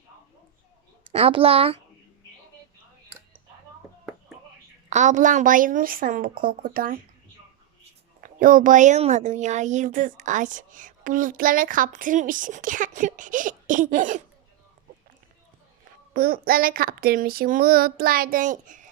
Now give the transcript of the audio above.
Abla. Ablam bayılmışsın bu kokudan. Yo, bayılmadım ya. Yıldız aç. Bulutlara kaptırmışım kendimi. Bulutlara kaptırmışım. Bulutlardan.